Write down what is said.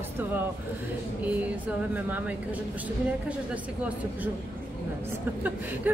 Gostovao i zove me mama i kaže, pa što mi ne kažeš da si gost? Ja kažem, ne znam.